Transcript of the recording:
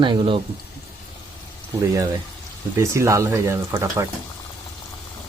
না, এগুলো পুড়ে যাবে, বেশি লাল হয়ে যাবে ফটাফট।